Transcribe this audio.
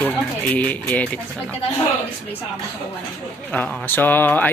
Huwag na, i-edit ko na lang. Pagkatapos mo display, saka mo siya kuha ng Oo. So,